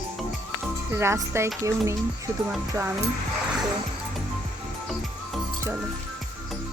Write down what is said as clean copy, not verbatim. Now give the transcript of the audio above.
রাস্তায় কেউ নেই, শুধুমাত্র আমি। তো চলো।